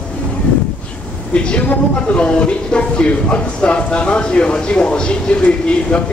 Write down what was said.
15分発の臨時特急あずさ78号の新宿行き。